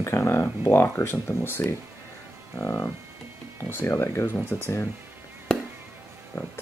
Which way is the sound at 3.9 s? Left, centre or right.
Left.